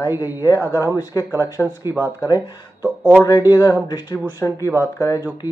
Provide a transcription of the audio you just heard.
गई है। अगर हम इसके कलेक्शंस की बात करें तो ऑलरेडी अगर हम डिस्ट्रीब्यूशन की बात करें जो कि।